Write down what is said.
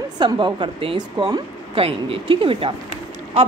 संभव करते हैं, इसको हम कहेंगे। ठीक है बेटा। अब।